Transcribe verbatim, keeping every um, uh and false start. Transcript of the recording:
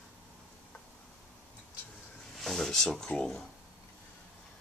Oh, that is so cool.